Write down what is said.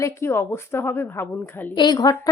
কি অবস্থা হবে ভাবুন খালি। এই ঘরটা।